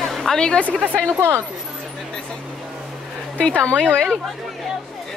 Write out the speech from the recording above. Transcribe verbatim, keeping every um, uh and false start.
Amigo, esse aqui tá saindo quanto? Tem tamanho ele?